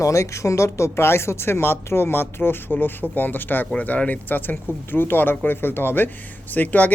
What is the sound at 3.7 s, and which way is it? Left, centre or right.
Speech, left.